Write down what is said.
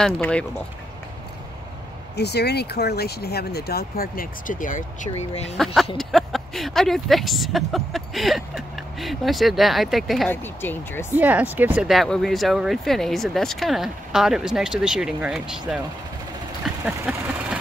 Unbelievable. Is there any correlation to having the dog park next to the archery range? I don't think so. I said that. I think they had. Might be dangerous. Yeah, Skip said that when we was over at Finney. He said that's kind of odd it was next to the shooting range. So.